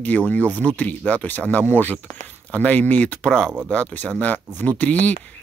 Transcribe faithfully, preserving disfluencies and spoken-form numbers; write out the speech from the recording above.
У нее внутри, да, то есть она может, она имеет право, да, то есть она внутри.